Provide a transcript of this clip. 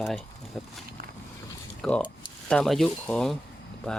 นะครับ ก็ตามอายุของปลา